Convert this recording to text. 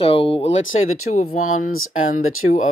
So let's say the Two of Wands and the Two